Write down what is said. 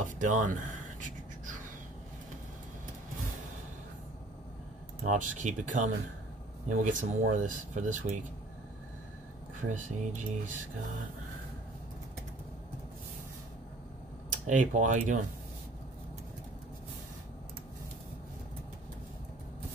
Done. I'll just keep it coming. And we'll get some more of this for this week. Chris, AG, Scott. Hey, Paul, how you doing?